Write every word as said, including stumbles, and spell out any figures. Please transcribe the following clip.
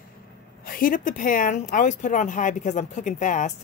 Heat up the pan. I always put it on high because I'm cooking fast.